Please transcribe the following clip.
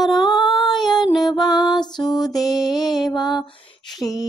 Narayan Vasudeva. Shri.